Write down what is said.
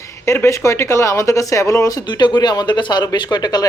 এর বেশ কয়েকটি কালার আমাদের কাছে অ্যাভেলেবল আছে, দুইটা ঘড়ি আমাদের কাছে আরও বেশ কয়েকটা কালার।